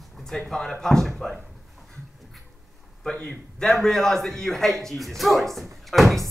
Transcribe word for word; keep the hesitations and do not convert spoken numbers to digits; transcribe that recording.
And take part in a passion play. But you then realise that you hate Jesus Christ. Only